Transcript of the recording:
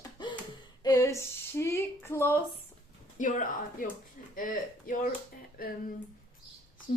She close your yok. Your. Şimdi.